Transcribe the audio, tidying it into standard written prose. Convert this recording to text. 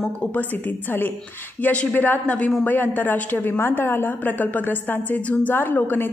उपस्थितीत झाले. या शिबिरात नवी मुंबई आंतरराष्ट्रीय विमानतळाला प्रकल्पग्रस्तांचे झुंजार लोकनेते.